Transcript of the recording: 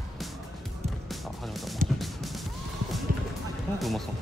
あ、始まった。もう始まっちゃった。この子うまそう。